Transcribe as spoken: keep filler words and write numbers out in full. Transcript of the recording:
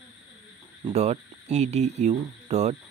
dot edu dot.